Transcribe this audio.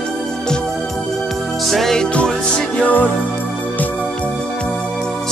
Sei tu il Signore.